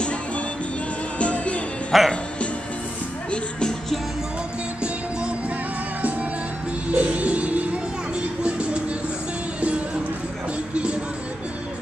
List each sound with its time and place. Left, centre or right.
1.2 s music: left
1.9 s speech: centre
3.3 s music: centre
6.9 s a sound: right
8.4 s music: right
10.7 s music: right